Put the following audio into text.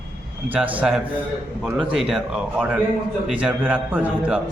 জাজ সাহেব বললো যে এটা অর্ডার রিজার্ভে রাখবো, যেহেতু।